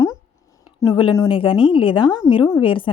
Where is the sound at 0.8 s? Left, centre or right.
Centre.